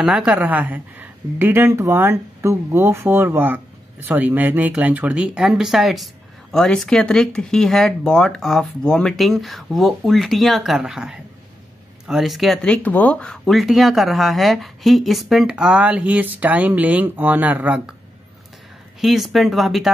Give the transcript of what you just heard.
मना कर रहा है। Didn't want to go for walk, sorry मैंने एक लाइन छोड़ दी। एंड बिसाइड्स, और इसके अतिरिक्त, he had bout of vomiting, वो उल्टियां कर रहा है, और इसके अतिरिक्त वो उल्टियां कर रहा है। He spent all his time laying on a rug, he spent वह बिता।